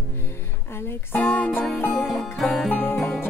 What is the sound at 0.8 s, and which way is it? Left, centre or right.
Music, left.